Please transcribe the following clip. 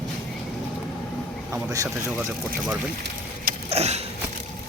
আমাদের সাথে যোগাযোগ করতে পারবেন।